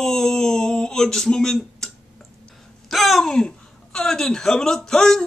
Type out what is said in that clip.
Or just moment. Damn! I didn't have enough time.